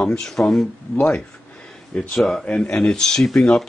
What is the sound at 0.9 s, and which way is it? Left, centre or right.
Speech, left.